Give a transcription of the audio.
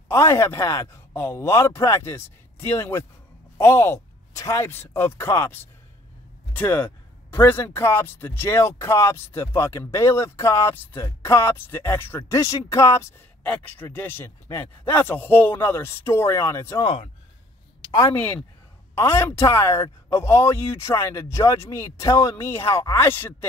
I have had a lot of practice dealing with all types of cops, to prison cops, to jail cops, to fucking bailiff cops, to cops, to extradition cops. Extradition, man, that's a whole nother story on its own. I mean, I'm tired of all you trying to judge me, telling me how I should think.